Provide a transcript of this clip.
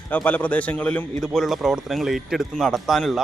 പല പ്രദേശങ്ങളിലും ഇതുപോലുള്ള പ്രവർത്തനങ്ങൾ ഏറ്റെടുത്ത് നടത്താനുള്ള